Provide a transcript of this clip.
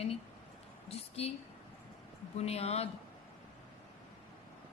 यानी जिसकी बुनियाद।